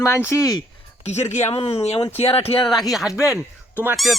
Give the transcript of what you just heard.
মানছি কিসের কি এমন এমন চেহারা টিয়ারা রাখি হাঁটবেন? তোমার চেয়ে।